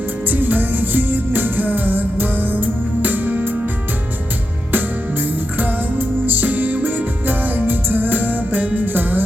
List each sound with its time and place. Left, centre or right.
0.3 s music: right
5.5 s music: right